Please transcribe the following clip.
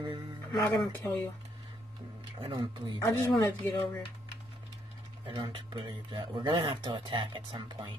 I'm not gonna kill you. I don't believe that. I just wanted to get over here. I don't believe that. We're gonna have to attack at some point.